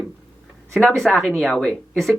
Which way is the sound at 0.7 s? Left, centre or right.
Centre.